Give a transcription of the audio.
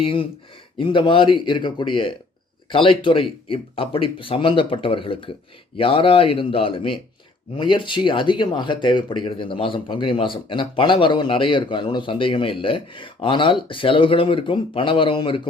இந்த மாதிரி இருக்கக்கூடிய கலைத்துறை அப்படி சம்பந்தப்பட்டவர்களுக்கு யாராக இருந்தாலுமே முயற்சி அதிகமாக தேவைப்படுகிறது இந்த மாதம், பங்குனி மாதம். ஏன்னா பண வரவு நிறைய இருக்கும், அதில் ஒன்றும் சந்தேகமே இல்லை. ஆனால் செலவுகளும் இருக்கும், பண வரவும் இருக்கும்.